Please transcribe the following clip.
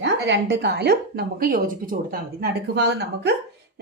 രണ്ട് കാലും നമുക്ക് യോജിപ്പിച്ച് കൊടുത്താൽ മതി. നടുക്ക് ഭാഗം നമുക്ക്